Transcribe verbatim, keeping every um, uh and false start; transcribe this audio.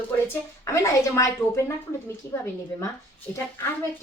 করেছে। আমি না এই যে মা একটু ওপেন না করলে তুমি কিভাবে নেবে মা? এটা আরও একটা।